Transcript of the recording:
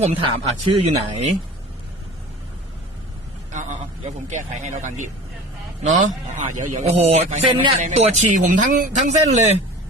ผมถามอ่ะชื่ออยู่ไหน เอาเดี๋ยวผมแก้ไขให้แล้วกันพี่ เนาะ เดี๋ยว โอ้โห เส้นเนี้ยตัวฉี่ผมทั้งเส้นเลย